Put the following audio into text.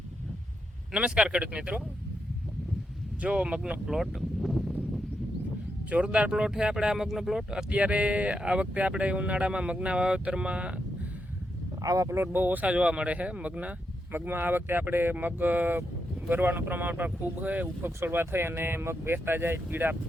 નમસ્કાર ખેડૂત મિત્રો, જો મગનો પ્લોટ જોરદાર પ્લોટ છે આપણે આ મગનો પ્લોટ. અત્યારે આ વખતે આપણે ઉનાળામાં મગના વાવેતરમાં આવા પ્લોટ બહુ ઓછા જોવા મળે છે મગમાં. આ વખતે આપણે મગ ભરવાનું પ્રમાણ પણ ખૂબ છે, ઉપગ છોડવા થઈ અને મગ બેસતા જાય, પીળા.